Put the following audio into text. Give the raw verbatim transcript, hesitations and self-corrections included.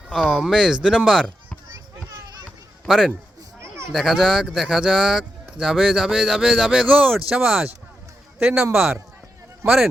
ও miss. দুই number মারেন, দেখা যাক দেখা যাক, যাবে যাবে যাবে যাবে, গুড, সাবাস। তিন নাম্বার মারেন।